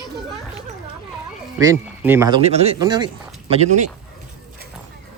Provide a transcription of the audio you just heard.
วินนี่มาตรงนี้มาตรงนี้ตรงนี้ตรงนี้มายืนตรงนี้